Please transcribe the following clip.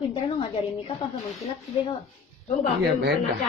Pinter lu ngajarin makeup sampai mengkilat si Beho. Iya, beda.